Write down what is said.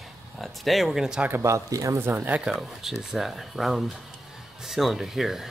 Today we're going to talk about the Amazon Echo, which is that round cylinder here.